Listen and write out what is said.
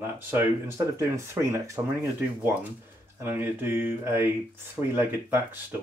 So instead of doing three next time, I'm only going to do one, and I'm going to do a three-legged back stool.